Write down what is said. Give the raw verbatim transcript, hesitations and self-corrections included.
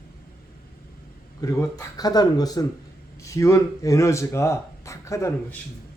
그리고 탁하다는 것은 기운 에너지가 탁하다는 것입니다.